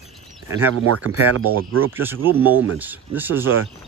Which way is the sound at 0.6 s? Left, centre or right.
Right.